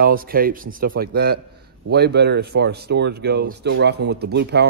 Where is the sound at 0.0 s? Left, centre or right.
Right.